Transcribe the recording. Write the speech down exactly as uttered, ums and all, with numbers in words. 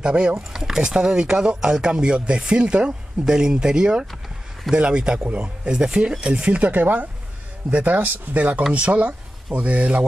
Aveo está dedicado al cambio de filtro del interior del habitáculo, es decir, el filtro que va detrás de la consola o de la